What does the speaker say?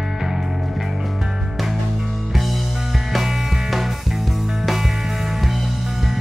(no speech)